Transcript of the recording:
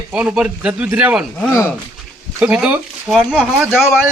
Phone ઉપર જતું જ રહેવાનું. શું કીધું? ફોનમાં હા જવાબ.